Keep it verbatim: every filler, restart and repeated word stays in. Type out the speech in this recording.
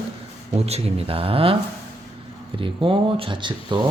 우측입니다. 그리고 좌측도.